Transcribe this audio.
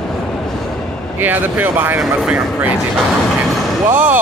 Yeah, the people behind him must think I'm crazy. Whoa!